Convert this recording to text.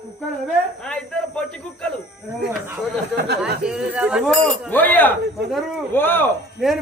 కుక్కలు అవే. ఇద్దరు పొట్టి కుక్కలు. ఓయ్యా. మదరు. ఓ. నేను.